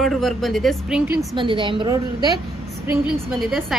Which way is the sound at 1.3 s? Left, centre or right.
Centre.